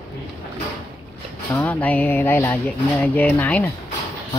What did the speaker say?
Đó, đây là dê nái nè.